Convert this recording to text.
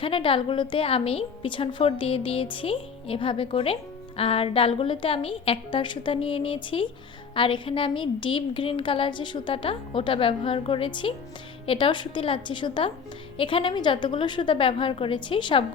এখানে ডালগুলোতে আমি পিছন ফোড় দিয়ে দিয়েছি এভাবে করে। আর ডালগুলোতে আমি একতার সুতা নিয়ে নিয়েছি। আর এখানে আমি deep green colour যে সুতাটা ওটা ব্যবহার করেছি, এটাও সুতি লাচ্ছি সুতা। এখানে আমি যতগুলো সুতা ব্যবহার করেছি সব।